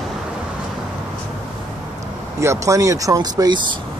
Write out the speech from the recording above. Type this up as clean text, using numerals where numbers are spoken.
You got plenty of trunk space.